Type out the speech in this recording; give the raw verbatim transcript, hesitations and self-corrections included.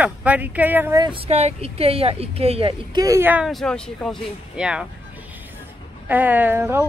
Bij de Ikea geweest. Kijk, Ikea, Ikea, Ikea. Zoals je kan zien. Ja. Uh,